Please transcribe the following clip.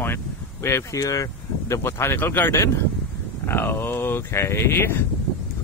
We have here the botanical garden. Okay.